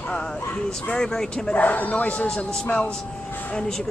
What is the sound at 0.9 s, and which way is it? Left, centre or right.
Speech, centre.